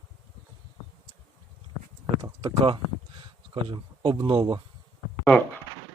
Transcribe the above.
Це так, така, скажімо, обнова. Так.